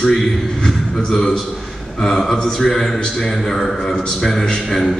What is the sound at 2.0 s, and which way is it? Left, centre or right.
A man's voice, centre.